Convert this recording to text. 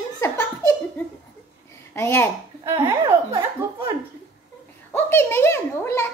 Sapakin. Ayan. Ah, ano, ako po. Okay na yan. Wala.